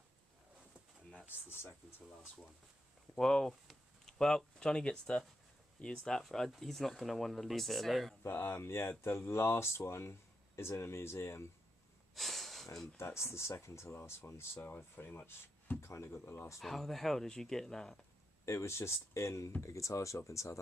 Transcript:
And that's the second to last one. Whoa. Well, Johnny gets to use that for. He's not going to want to leave it alone. But yeah, the last one is in a museum, and that's the second to last one, so I've pretty much kind of got the last one. How the hell did you get that? It was just in a guitar shop in South